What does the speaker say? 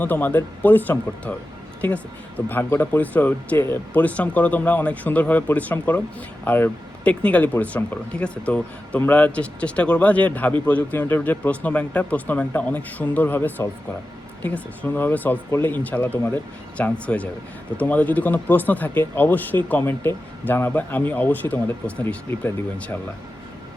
তোমাদের পরিশ্রম করতে হবে, ঠিক আছে? তো ভাগ্যটা পরিশ্রম করো, তোমরা অনেক সুন্দরভাবে পরিশ্রম করো আর টেকনিক্যালি পরিশ্রম করো, ঠিক আছে? তো তোমরা চেষ্টা করবা যে ঢাবি প্রযুক্তি ইউনিটের যে প্রশ্ন ব্যাংকটা অনেক সুন্দরভাবে সলভ করা, ঠিক আছে? সুন্দরভাবে সলভ করলে ইনশাল্লাহ তোমাদের চান্স হয়ে যাবে। তো তোমাদের যদি কোনো প্রশ্ন থাকে অবশ্যই কমেন্টে জানাবা, আমি অবশ্যই তোমাদের প্রশ্নের রিপ্লাই দিব ইনশাল্লাহ।